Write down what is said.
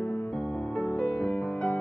(no speech)